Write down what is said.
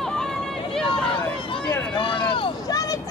Get it, Hornets! Shut it.